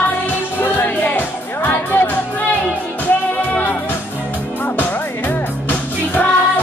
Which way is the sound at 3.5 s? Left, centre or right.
Left.